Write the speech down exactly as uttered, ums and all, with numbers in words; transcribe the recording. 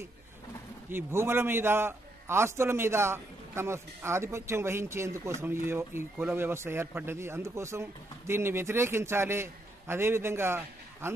ఈ భూముల మీద, ఆస్తుల మీద తమ ఆధిపత్యం వహించేందుకోసం ఈ ఈ కుల వ్యవస్థ ఏర్పడ్డది. అందుకోసం దీన్ని వ్యతిరేకించాలి. అదేవిధంగా.